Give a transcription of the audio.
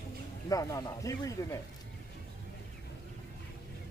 なあなあなあ、TV でね。